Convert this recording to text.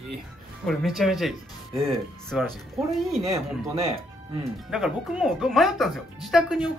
これめちゃめちゃいいです。素晴らしい。これいいね、ほんとね。うん。だから僕も迷ったんですよ。自宅に置く。